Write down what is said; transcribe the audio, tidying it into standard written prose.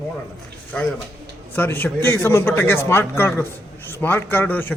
ನೋಡೋಣ, ಕಾಯೋಣ. ಸರ್, ಶಕ್ತಿಗೆ ಸಂಬಂಧಪಟ್ಟಂಗೆ ಸ್ಮಾರ್ಟ್ ಕಾರ್ಡ್.